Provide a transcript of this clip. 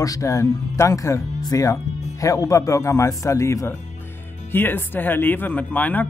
Vorstellen. Danke sehr, Herr Oberbürgermeister Lewe. Hier ist der Herr Lewe mit meiner